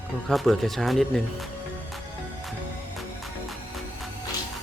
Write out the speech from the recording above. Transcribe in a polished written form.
ก็ข้าวเปลือกจะช้านิดนึง